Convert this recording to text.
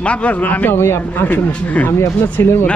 মাপ আসবেন, আমি আপনার ছেলের মতো।